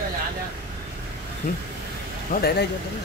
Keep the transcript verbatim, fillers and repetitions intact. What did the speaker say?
Ừ. Nó để đây cho.